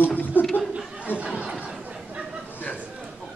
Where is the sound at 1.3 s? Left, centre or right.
Right.